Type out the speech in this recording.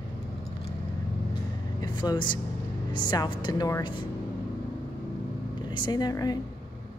It flows south to north. Did I say that right?